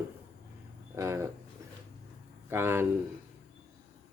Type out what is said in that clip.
การ